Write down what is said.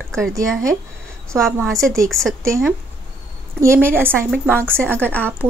कर दिया है, सो आप वहाँ से देख सकते हैं। ये मेरे असाइनमेंट मार्क्स हैं। अगर आप